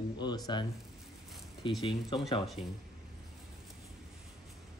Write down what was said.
523，体型中小型。